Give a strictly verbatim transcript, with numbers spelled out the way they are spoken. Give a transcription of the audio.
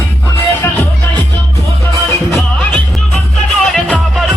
లేక లోకహితం కోసమని. ఆ విష్ణువంతగోడె.